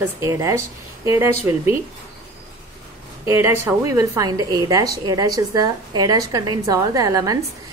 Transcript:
Is A dash. A dash will be A dash. How we will find A dash? A dash contains all the elements.